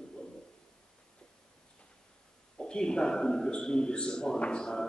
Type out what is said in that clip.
A két dátum közt mindössze 33